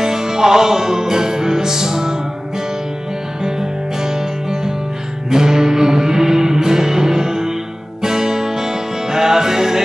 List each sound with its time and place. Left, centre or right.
0.0 s music: centre
3.4 s music: centre